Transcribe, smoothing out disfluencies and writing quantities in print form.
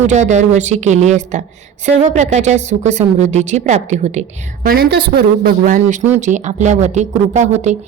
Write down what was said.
पूजा दरवर्षी केली असता सर्व प्रकारच्या सुख समृद्धीची प्राप्ती होते. अनंत स्वरूप भगवान विष्णूंची आपल्यावरती कृपा होते.